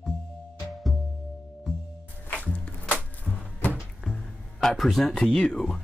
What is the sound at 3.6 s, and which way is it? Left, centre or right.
Music, left.